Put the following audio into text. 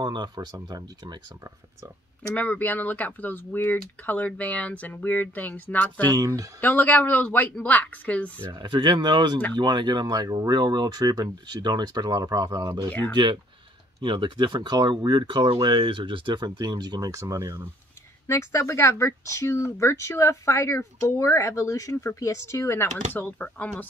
Enough where sometimes you can make some profit. So remember, be on the lookout for those weird colored vans and weird things. Not the themed. Don't look out for those white and blacks, because yeah, if you're getting those and you want to get them like real, real cheap, and you don't expect a lot of profit on them. But if you get, you know, the different color, weird colorways or just different themes, you can make some money on them. Next up, we got Virtua Fighter 4 Evolution for PS2, and that one sold for almost